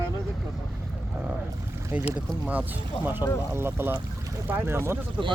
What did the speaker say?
এই যে দেখুন মাছ, মাশাআল্লাহ, আল্লাহ তাআলা নিয়ামত।